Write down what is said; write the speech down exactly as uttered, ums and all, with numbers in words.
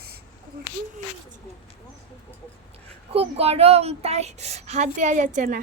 খুব গরম, তাই হাত দেওয়া যাচ্ছে না।